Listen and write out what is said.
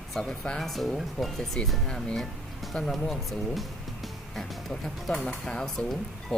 เสาไฟฟ้าสูง6 45 เมตร ต้นมะม่วงสูง ขอโทษครับ ต้นมะพร้าวสูง